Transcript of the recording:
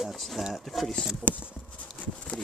That's that. They're pretty simple. Pretty